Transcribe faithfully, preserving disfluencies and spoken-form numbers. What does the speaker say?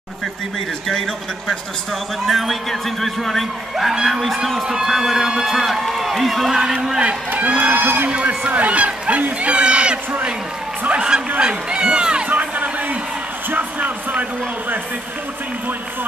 fifty metres, Gay not with the best of start, but now he gets into his running, and now he starts to power down the track. He's the man in red, the man from the U S A. He is going like a train. Tyson Gay, what's the time going to be? Just outside the world best, it's fourteen point five.